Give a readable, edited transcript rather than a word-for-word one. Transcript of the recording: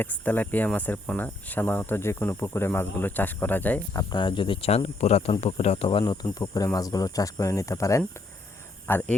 Tilapia মাছের পোনা সাধারণত যে কোনো পুকুরে মাছগুলো চাষ করা যায়। আপনারা যদি চান পুরাতন পুকুরে অথবা নতুন পুকুরে মাছগুলো চাষ করে নিতে পারেন। আর এই